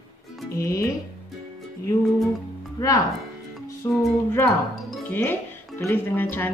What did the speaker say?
A, U, rau. Surau. Okey, tulis dengan cantik.